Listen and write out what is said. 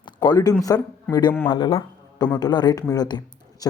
क्वालिटीनुसार medium मालाला टोमॅटोला rate मिळते.